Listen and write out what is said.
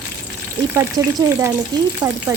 ఈ పచ్చడి చేయడానికి 10.